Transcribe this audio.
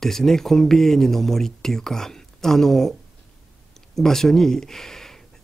ですね、コンビエーニュの森っていうか、あの場所に。